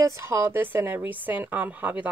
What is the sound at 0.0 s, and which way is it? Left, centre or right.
A woman's voice, right.